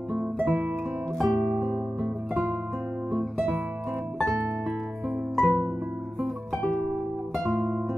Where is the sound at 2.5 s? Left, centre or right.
Right.